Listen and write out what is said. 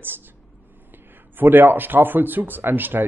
Vor der Strafvollzugsanstalt.